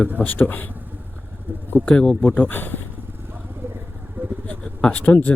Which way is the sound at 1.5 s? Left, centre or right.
Right.